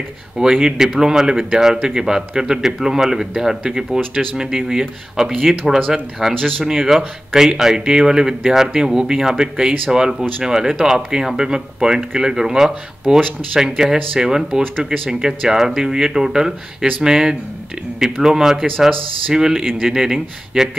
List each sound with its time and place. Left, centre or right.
0.4 s speech: centre